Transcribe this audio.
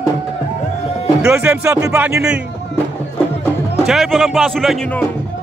Deuxième sortie baa ngi nii. Cey borom baasu la ñu noonu.